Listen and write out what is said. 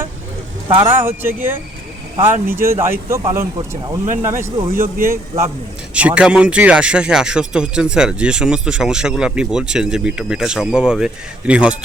তারা হচ্ছে গিয়ে তার নিজের দায়িত্ব পালন করছে না, অন্যের নামে শুধু অভিযোগ দিয়ে লাভ নেই। শিক্ষামন্ত্রীর আশ্বাসে আশ্বস্ত হচ্ছেন স্যার? যে সমস্ত সমস্যাগুলো আপনি বলছেন যে মেটা সম্ভব হবে, তিনি হস্ত।